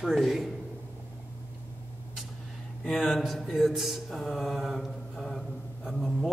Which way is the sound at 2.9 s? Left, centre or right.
Centre.